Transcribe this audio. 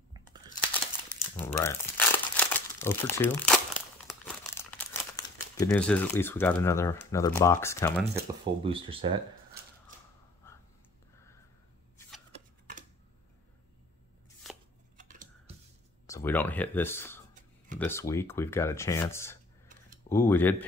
All right. 0 for 2. Good news is at least we got another box coming. Get the full booster set. So if we don't hit this week, we've got a chance. Ooh, we did.